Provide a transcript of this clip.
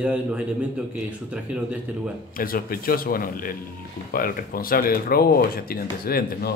Los elementos que sustrajeron de este lugar. El sospechoso, bueno, el culpable, el responsable del robo ya tiene antecedentes, ¿no?